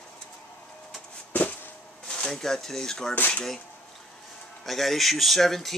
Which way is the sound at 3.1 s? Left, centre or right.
Left.